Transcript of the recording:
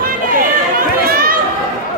Okay, finish it.